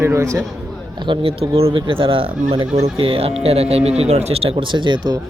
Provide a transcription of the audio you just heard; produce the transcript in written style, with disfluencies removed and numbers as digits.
রয়েছে। এখন কিন্তু গরু বিক্রেতারা মানে গরুকে আটকায় রাখায় বিক্রি করার চেষ্টা করছে, যেহেতু।